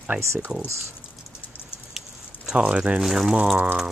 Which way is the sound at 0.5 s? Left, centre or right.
Centre.